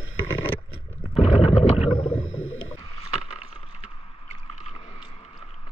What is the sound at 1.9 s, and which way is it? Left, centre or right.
Whale vocalization, left.